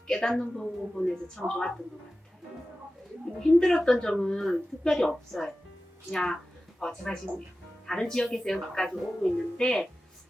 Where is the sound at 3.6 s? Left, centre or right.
Centre.